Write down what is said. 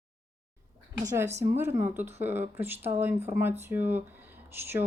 Бажаю всім мирно. Тут прочитала інформацію, що